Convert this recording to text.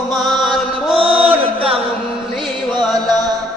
মান মোর কামলিওয়ালা।